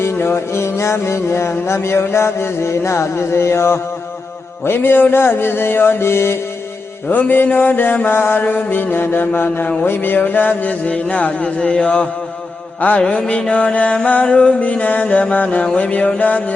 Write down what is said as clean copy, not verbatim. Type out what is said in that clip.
Rūpino aññamaññaṃ sampayuttapaccayena paccayo. Vippayuttapaccayoti. Rūpino dhammā arūpīnaṃ dhammānaṃ vippayuttapaccayena paccayo. Arūpino dhammā rūpīnaṃ dhammānaṃ vippayuttapaccayena